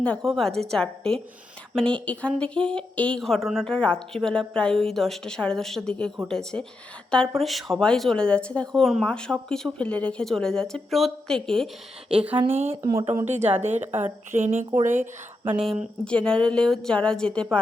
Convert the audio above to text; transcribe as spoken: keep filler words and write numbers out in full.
দেখো বাজে চারটে, মানে এখান থেকে এই ঘটনাটা রাত্রিবেলা প্রায় ওই দশটা সাড়ে দশটার দিকে ঘটেছে। তারপরে সবাই চলে যাচ্ছে। দেখো ওর মা সব কিছু ফেলে রেখে চলে যাচ্ছে। প্রত্যেকে এখানে মোটামুটি যাদের ট্রেনে করে মানে জেনারেলেও যারা যেতে পারে।